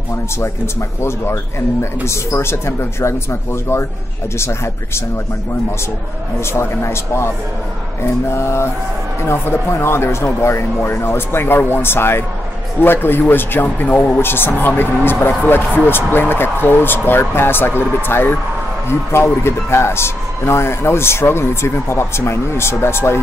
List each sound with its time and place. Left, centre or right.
0.4 s speech: left
6.4 s speech: left